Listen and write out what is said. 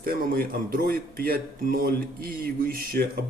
Системами Android 5.0 і вище.